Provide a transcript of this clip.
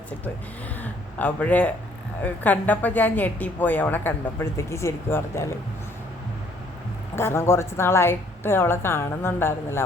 വെച്ചിട്ട്. അപ്പോഴേ കണ്ടപ്പോൾ ഞാൻ ഞെട്ടിപ്പോയി അവളെ കണ്ടപ്പോഴത്തേക്ക് ശരിക്കും പറഞ്ഞാൽ. കാരണം കുറച്ച് നാളായിട്ട് അവളെ കാണുന്നുണ്ടായിരുന്നില്ല.